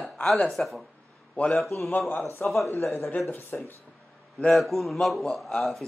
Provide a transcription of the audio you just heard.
على سفر، ولا يكون المرء على السفر إلا إذا جد في السير. لا يكون المرء في.